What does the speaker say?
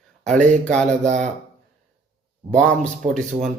ಹಳೇ ಕಾಲದ ಬಾಂಬ್ ಸ್ಫೋಟಿಸುವಂಥ.